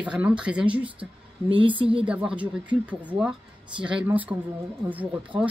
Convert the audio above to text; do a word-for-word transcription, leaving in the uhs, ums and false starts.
Vraiment très injuste. Mais essayez d'avoir du recul pour voir si réellement ce qu'on vous, on vous reproche.